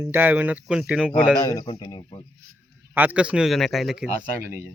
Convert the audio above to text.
डावीनच continue बोला. Continue. आज कसं नियोजन आहे काय लकी? आज चांगलं नियोजन.